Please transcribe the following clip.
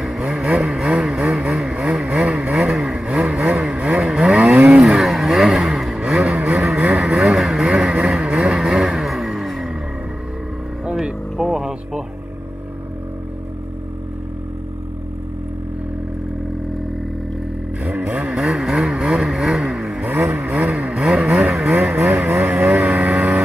Nu är vi på hönspår.